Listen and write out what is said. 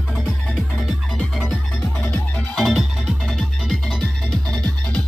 (no speech)